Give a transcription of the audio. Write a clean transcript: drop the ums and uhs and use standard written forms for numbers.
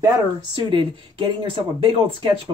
Better suited getting yourself a big old sketchbook.